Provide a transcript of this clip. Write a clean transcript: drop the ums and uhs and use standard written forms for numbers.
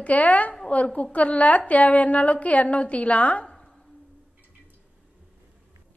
ஒரு குக்கரில் தேவையான அளவுக்கு எண்ணெய் ஊற்றிக்கலாம்.